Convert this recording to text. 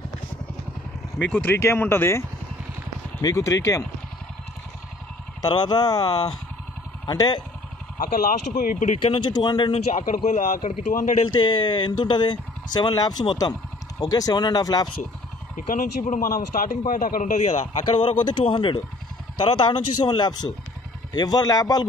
మీకు 3 km ఉంటుంది, మీకు 3 km. తర్వాత అంటే అక్కడ లాస్ట్కు ఇప్పుడు ఇక్కడ నుంచి 200 నుంచి అక్కడికి 200 వెళ్తే ఎంత ఉంటుంది? 7 ల్యాప్స్ మొత్తం. Okay, 7.5 laps. ఇక్కడ నుంచి ఇప్పుడు మనం స్టార్టింగ్ పాయింట్ అక్కడ ఉంటుంది కదా, అక్కడ వరకు అయితే 200, తర్వాత ఆడ నుంచి 7 ల్యాప్స్. ఎవరు ల్యాప్ వాళ్ళు.